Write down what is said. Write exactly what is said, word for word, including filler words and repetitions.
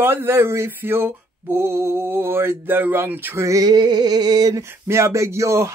Brother, if you board the wrong train, me I beg you.